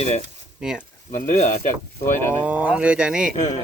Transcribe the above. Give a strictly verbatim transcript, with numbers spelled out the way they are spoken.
เนี่ย มันเลือจากถ้วย อ๋อ นั่นน่ะ เรือจากนี่ เออ